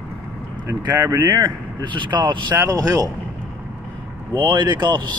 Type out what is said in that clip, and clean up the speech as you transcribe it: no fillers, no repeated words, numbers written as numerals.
In Carbonear, this is called Saddle Hill. Why they call it